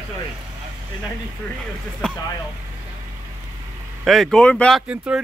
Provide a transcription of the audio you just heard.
Sorry, in 93 it was just a dial. Hey, going back in 30.